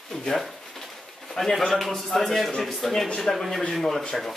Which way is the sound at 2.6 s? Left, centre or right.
Centre.